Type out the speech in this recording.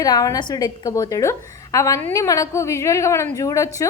రావణాసురుడు ఎత్తుకుపోతాడు. అవన్నీ మనకు విజువల్గా మనం చూడొచ్చు.